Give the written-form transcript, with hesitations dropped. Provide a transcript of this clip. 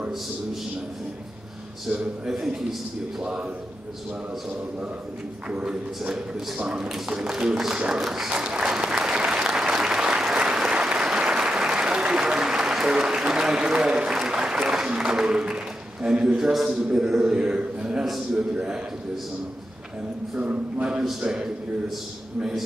Of the solution, I think. So I think he's to be applauded, as well as all the love that you've poured into his finding his way through his struggles. Thank you very much. So, and I do have a question for you, and you addressed it a bit earlier, and it has to do with your activism. And from my perspective, you're this amazing